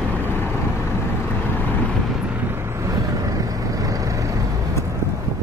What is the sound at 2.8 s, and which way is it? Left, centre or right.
Vehicle, right.